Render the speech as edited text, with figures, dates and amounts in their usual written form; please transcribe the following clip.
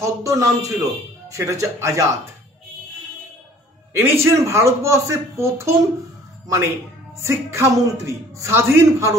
ছদ্ম নাম ছিল, সেটা হচ্ছে আজাদ। ইনি ছিলেন ভারতবর্ষের প্রথম শিক্ষামন্ত্রী স্বাধীন ভারত।